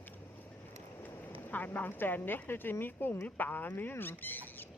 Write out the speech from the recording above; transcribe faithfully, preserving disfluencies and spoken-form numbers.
หาดบางแสนเนี่ยจะมีกุ้งมีปลามี